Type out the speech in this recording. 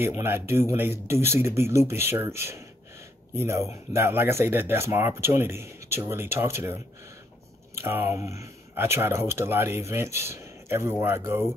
When they do see the BeatLupus shirts, you know, now, like I say, that's my opportunity to really talk to them. I try to host a lot of events everywhere I go.